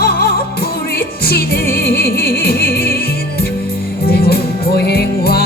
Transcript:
뿌리치는 고행와.